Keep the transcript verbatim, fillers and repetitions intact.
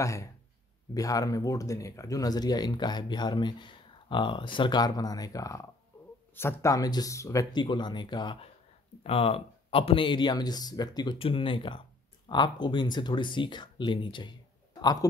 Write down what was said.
है बिहार में वोट देने का, जो नज़रिया इनका है बिहार में आ, सरकार बनाने का, सत्ता में जिस व्यक्ति को लाने का, आ, अपने एरिया में जिस व्यक्ति को चुनने का, आपको भी इनसे थोड़ी सीख लेनी चाहिए। आपको।